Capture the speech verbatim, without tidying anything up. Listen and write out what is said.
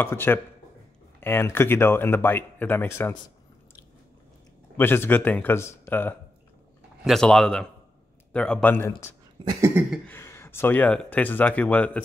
Chocolate chip and cookie dough in the bite, if that makes sense. Which is a good thing 'cause, uh, there's a lot of them. They're abundant. So yeah, it tastes exactly what it's